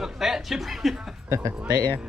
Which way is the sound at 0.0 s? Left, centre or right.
Centre.